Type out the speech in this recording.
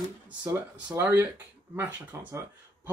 Celeriac mash, I can't say that.